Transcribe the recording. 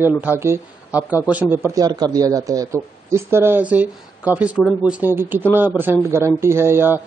उठा के आपका क्वेश्चन पेपर तैयार कर दिया जाता है। तो इस तरह से काफ़ी स्टूडेंट पूछते हैं कि कितना परसेंट गारंटी है या।